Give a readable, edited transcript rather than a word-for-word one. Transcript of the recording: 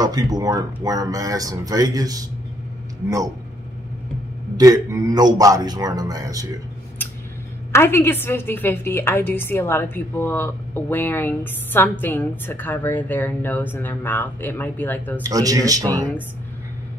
People weren't wearing masks in Vegas. No. Nobody's wearing a mask here. I think it's 50-50. I do see a lot of people wearing something to cover their nose and their mouth. It might be like those gator things.